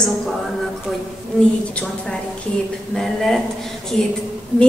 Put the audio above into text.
Az oka annak, hogy négy csontváry kép mellett két